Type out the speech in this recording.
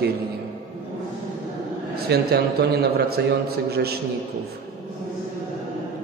Święty Antoni nawracający grzeszników.